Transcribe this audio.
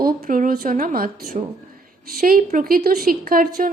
ও প্ররোচনা মাত্র। সেই প্রকৃত শিক্ষার জন্য।